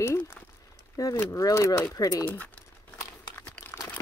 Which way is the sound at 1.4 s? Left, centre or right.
Left.